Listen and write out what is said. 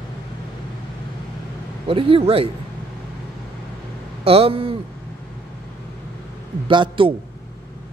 What did he write? Bateau.